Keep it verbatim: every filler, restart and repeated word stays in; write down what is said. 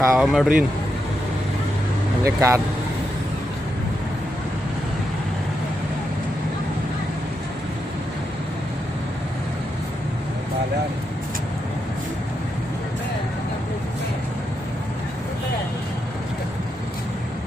ข่าวอมรินทร์ บรรยากาศ มาแล้ว